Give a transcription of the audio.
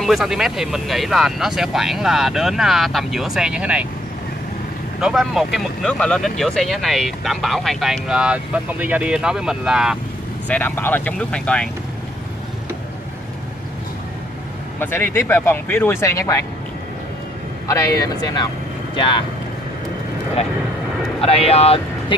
50 cm thì mình nghĩ là nó sẽ khoảng là đến tầm giữa xe như thế này. Đối với một cái mực nước mà lên đến giữa xe như thế này, đảm bảo hoàn toàn là bên công ty Yadea nói với mình là sẽ đảm bảo là chống nước hoàn toàn. Mình sẽ đi tiếp về phần phía đuôi xe nha các bạn. Ở đây để mình xem nào. Chà. Ở đây thiết.